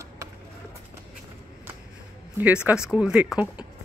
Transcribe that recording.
ये इसका स्कूल देखो।